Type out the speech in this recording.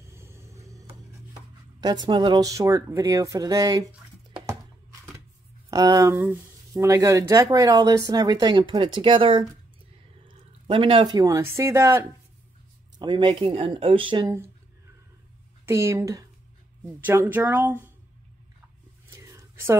That's my little short video for today. When I go to decorate all this and everything and put it together, let me know if you want to see that. I'll be making an ocean themed junk journal. So